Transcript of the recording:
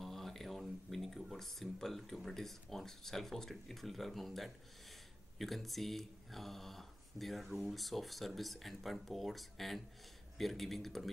on Minikube or simple Kubernetes on self-hosted, it will run on that. You can see there are rules of service, endpoint ports, and we are giving the permission.